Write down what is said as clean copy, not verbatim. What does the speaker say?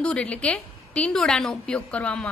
એટલે કે ટીંડોળાનો ઉપયોગ કરવામાં.